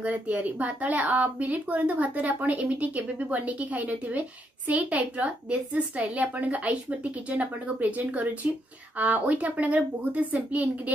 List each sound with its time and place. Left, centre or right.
0.0 s speech: right